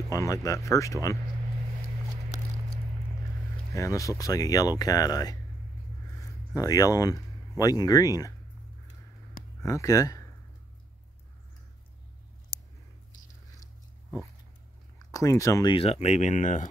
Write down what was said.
One like that first one. And this looks like a yellow Cateye. Oh, yellow and white and green. Okay. I'll clean some of these up maybe and